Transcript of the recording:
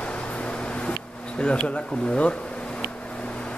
Esta es la sala comedor.